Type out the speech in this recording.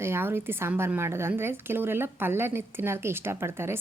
ಯಾವ ರೀತಿ ಸಾಂಬಾರು ಮಾಡೋದಂದರೆ, ಕೆಲವರೆಲ್ಲ ಪಲ್ಯ ತಿನ್ನೋಕ್ಕೆ ಇಷ್ಟಪಡ್ತಾರೆ.